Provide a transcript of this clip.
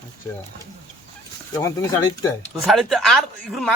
আচ্ছা, এখন তুমি ছাড়িতে? তো ছাড়িতে আর এগুলো।